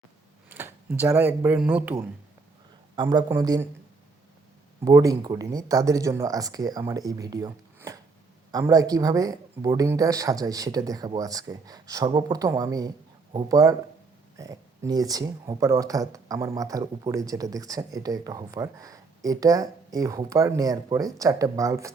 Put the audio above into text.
যারা একবারে নতুন, আমরা কোনোদিন বোর্ডিং করিনি, তাদের জন্য আজকে আমার এই ভিডিও। আমরা কিভাবে বোর্ডিংটা সাজাই সেটা দেখাবো আজকে। সর্বপ্রথম আমি হোপার নিয়েছি। হোপার অর্থাৎ আমার মাথার উপরে যেটা দেখছেন এটা একটা হোপার। এই হোপার নেয়ার পরে চারটা বাল্ব।